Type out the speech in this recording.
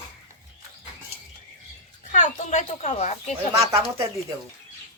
খাও, তোমরাই তো খাও, আর কে খাবে? ওই মাথা মতে দিয়ে দেবো।